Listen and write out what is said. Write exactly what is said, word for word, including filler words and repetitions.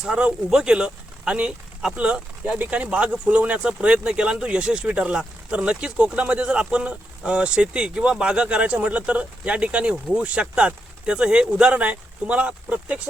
सारं उभं केलं आणि आपलं या ठिकाणी बाग फुलवण्याचा प्रयत्न केला आणि तो यशस्वी ठरला. तर नक्कीच कोकणामध्ये जर आपण अ, शेती किंवा बागा करायच्या म्हटलं तर या ठिकाणी होऊ शकतात, त्याचं हे उदाहरण आहे. तुम्हाला प्रत्यक्ष.